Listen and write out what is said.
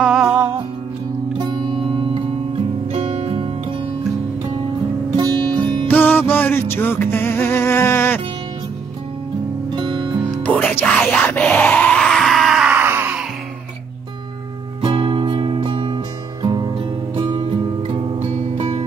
তোমার চোখে পুড়ে যাই আমি।